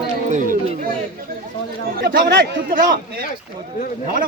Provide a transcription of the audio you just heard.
চুপ।